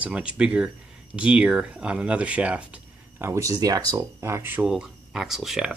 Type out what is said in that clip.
A much bigger gear on another shaft, which is the actual axle shaft.